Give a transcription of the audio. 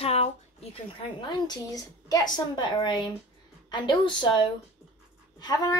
How you can crank 90s, get some better aim, and also have an